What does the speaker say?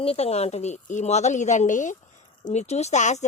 సున్నితంగా ఉంటుంది ఈ మొదలు ఇదండి. మీరు చూస్తే.